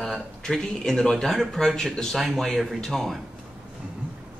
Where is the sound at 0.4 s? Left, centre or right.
Centre.